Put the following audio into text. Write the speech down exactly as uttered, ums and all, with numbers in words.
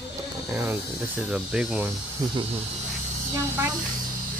And this is a big one.